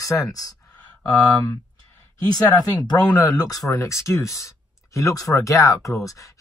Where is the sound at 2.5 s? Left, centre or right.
Left.